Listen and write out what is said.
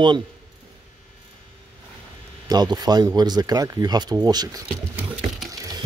One. Now to find where is the crack, you have to wash it.